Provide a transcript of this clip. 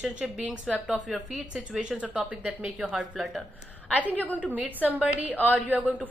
Relationship, being swept off your feet, situations or topic that make your heart flutter. I think you're going to meet somebody or you are going to